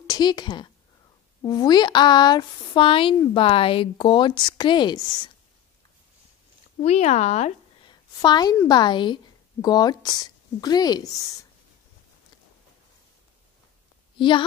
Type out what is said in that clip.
ठीक हैं। We are fine by God's grace. We are fine by God's grace. यहाँ।